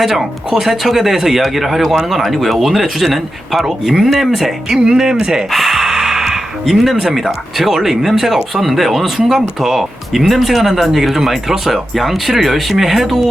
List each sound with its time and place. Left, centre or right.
0.0 s speech: centre
4.7 s speech: centre
5.5 s speech: centre